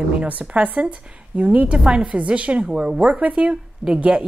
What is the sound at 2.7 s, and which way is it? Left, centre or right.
Speech, centre.